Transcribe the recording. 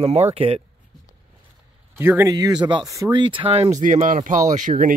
The market, you're going to use about 3 times the amount of polish you're going to